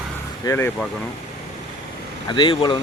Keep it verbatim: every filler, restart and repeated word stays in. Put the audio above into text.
வேலையை பார்க்கணும். அதே போல் வந்து.